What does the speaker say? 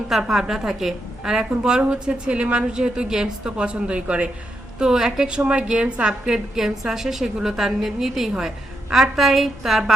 তার ভাবনা থাকে। আর এখন বড় হচ্ছে ছেলে মানুষ, যেহেতু গেমস তো পছন্দই করে, তো এক এক সময় games upgrade games আসে, সেগুলো তার নিতেই হয়। আর তাই তার।